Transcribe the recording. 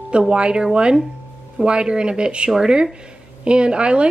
The wider one, wider and a bit shorter. And I like